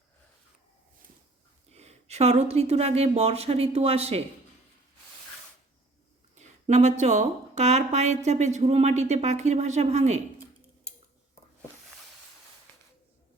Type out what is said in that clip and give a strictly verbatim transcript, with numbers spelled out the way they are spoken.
শরৎ ঋতুর আগে বর্ষা ঋতু আসে। নাম্বার চ, কার পায়ের চাপে ঝুড়ো মাটিতে পাখির বাসা ভাঙে?